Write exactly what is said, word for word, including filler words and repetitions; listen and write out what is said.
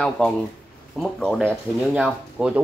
Còn mức độ đẹp thì như nhau cô chú.